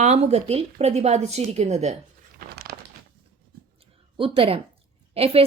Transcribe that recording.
ആമുഖത്തിൽ പ്രതിപാദിച്ചിരിക്കുന്നത്? ഉത്തരം: എഫ്.